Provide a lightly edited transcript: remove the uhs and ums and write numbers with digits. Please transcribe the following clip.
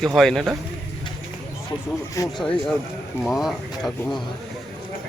কি হয় না এটা? শ্বশুর মশাই আর মা, ঠাকুমা।